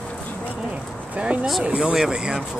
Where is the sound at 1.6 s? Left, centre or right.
Centre.